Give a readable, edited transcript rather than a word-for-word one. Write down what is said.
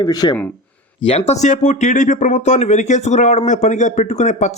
విషయం. ఎంతసేపు టీడీపీ ప్రభుత్వాన్ని వెనికేసుకురావడమే పనిగా పెట్టుకునే పచ్చ.